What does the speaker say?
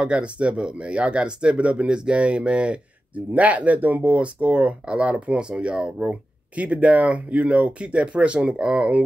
Got to step up, man. Y'all got to step it up in this game, man. Do not let them boys score a lot of points on y'all, bro. Keep it down, you know. Keep that pressure on.